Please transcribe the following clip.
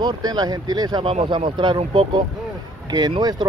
Ten la gentileza, vamos a mostrar un poco que nuestro